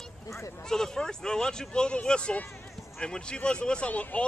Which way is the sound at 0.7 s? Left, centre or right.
Centre.